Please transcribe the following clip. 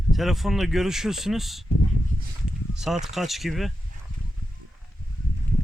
Telefonla görüşüyorsunuz. Saat kaç gibi?